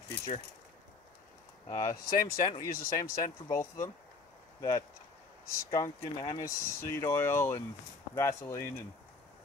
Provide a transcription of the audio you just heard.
Feature. Same scent, we use the same scent for both of them. That skunk and anise seed oil and Vaseline and